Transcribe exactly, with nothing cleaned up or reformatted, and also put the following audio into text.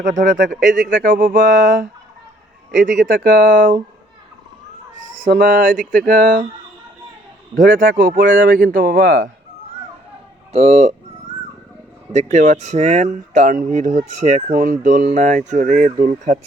ধরে থাকো, এদিকে তাকাও বাবা, এদিকে তাকাও সোনা, এদিক তাকাও, ধরে থাকো, পড়ে যাবে কিন্তু বাবা। তো দেখতে পাচ্ছেন তানভীর হচ্ছে এখন দোলনায় চড়ে দোল খাচ্ছে।